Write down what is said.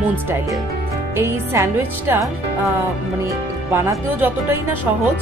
Moon স্টাইলের। এই স্যান্ডউইচটা মানে বানাতেও যতটাই না সহজ,